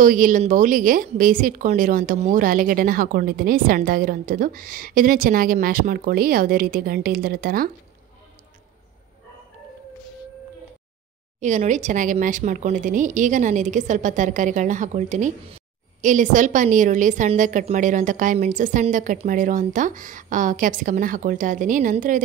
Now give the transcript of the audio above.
ಇಲ್ಲೊಂದು ಬೌಲಿಗೆ ಬೇಯಿಸಿಟ್ಕೊಂಡಿರುವಂಥ 3 ಆಲೂಗೆಡ್ಡೆನ ಹಾಕ್ಕೊಂಡಿದ್ದೀನಿ, ಸಣ್ಣದಾಗಿರುವಂಥದ್ದು. ಇದನ್ನು ಚೆನ್ನಾಗಿ ಮ್ಯಾಶ್ ಮಾಡ್ಕೊಳ್ಳಿ, ಯಾವುದೇ ರೀತಿ ಗಂಟೆ ಇಲ್ದಿರೋ ಥರ. ಈಗ ನೋಡಿ, ಚೆನ್ನಾಗಿ ಮ್ಯಾಶ್ ಮಾಡ್ಕೊಂಡಿದ್ದೀನಿ. ಈಗ ನಾನು ಇದಕ್ಕೆ ಸ್ವಲ್ಪ ತರಕಾರಿಗಳನ್ನ ಹಾಕ್ಕೊಳ್ತೀನಿ. ಇಲ್ಲಿ ಸ್ವಲ್ಪ ನೀರುಳ್ಳಿ, ಸಣ್ಣದಾಗಿ ಕಟ್ ಮಾಡಿರುವಂಥ ಕಾಯಿ ಮೆಣಸು, ಸಣ್ಣದಾಗಿ ಕಟ್ ಮಾಡಿರುವಂಥ ಕ್ಯಾಪ್ಸಿಕಮನ್ನು ಹಾಕ್ಕೊಳ್ತಾ ಇದ್ದೀನಿ. ನಂತರ.